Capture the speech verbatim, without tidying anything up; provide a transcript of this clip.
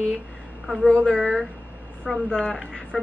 A roller from the from.